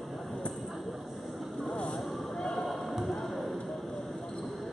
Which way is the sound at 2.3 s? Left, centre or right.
Left.